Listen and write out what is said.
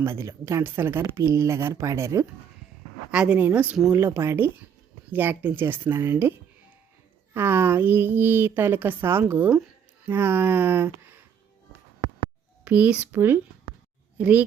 మదిలో ఘంటసాల గారు, పీలీల గారు పాడారు. అది నేను స్మూల్లో పాడి యాక్టింగ్ చేస్తున్నానండి. ఈ తాలూకా సాంగు పీస్ఫుల్.